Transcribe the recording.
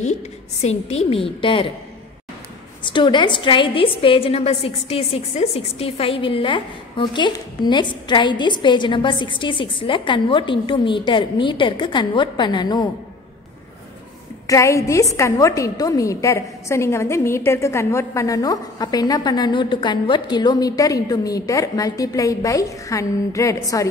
Centimeter. Students, try this page number 66, 65 இல்ல. Okay, next try this page number 66 ல convert into meter. மீட்டருக்கு convert பண்ணணும். Try this, convert into meter. So நீங்கள் வந்து மீட்டருக்கு convert பண்ணணும். அப்போ என்ன பண்ணணும்? To convert kilometer into meter, multiply by 100, sorry.